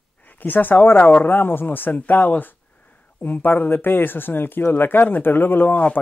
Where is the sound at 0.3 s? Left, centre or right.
Left.